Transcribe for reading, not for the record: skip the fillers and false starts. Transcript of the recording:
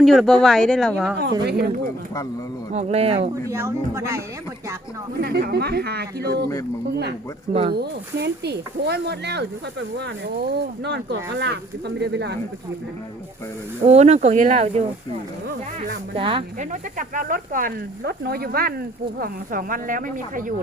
อยู่บ่ไหวได้แล้ววะ เบิ่งฟันแล้วโลด ออกแล้ว เดียวมันบ่ได้เด้บ่จักเนาะ มันเขามาหากิโล เม็ดมังม่วงเบิด บ่ แม่นติ โอ้ยหมดแล้วถึงค่อยไปว่าเนี่ยนอนเกาะกระลาบถึงค่อยไม่ได้เวลาไปเก็บนะ ไปเลย โอ้น้องกงยีเล่าอยู่จ้า เดี๋ยวหนูจะกลับเอารถก่อน รถหนูอยู่บ้านปู่ผ่อง2 วันแล้วไม่มีใครอยู่